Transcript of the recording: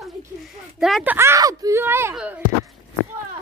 Ah, purée.